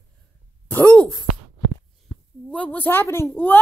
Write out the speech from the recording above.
Poof! What was happening?